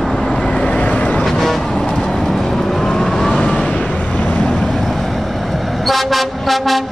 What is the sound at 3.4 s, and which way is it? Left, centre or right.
Vehicle, left.